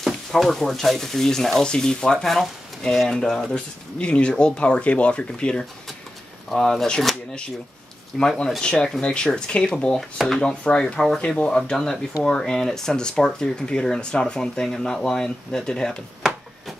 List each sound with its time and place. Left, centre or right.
0.0 s speech: centre
3.5 s speech: left
6.5 s speech: centre
8.1 s speech: centre
8.5 s speech: centre
9.9 s speech: centre
10.4 s speech: centre